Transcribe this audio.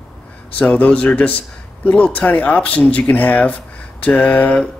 So those are just little tiny options you can have to